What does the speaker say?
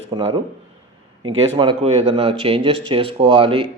చేసుకున్నారు. In case మనకు ఏదైనా చేంజెస్ చేసుకోవాలి.